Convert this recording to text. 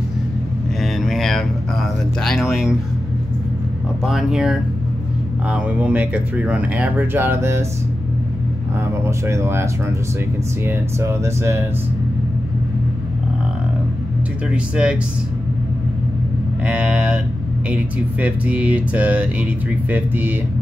And we have the dynoing up on here. We will make a 3-run average out of this, but we'll show you the last run just so you can see it. So this is 236 at 8250 to 8350.